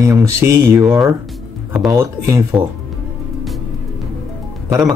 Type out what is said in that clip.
Yung see your about info para.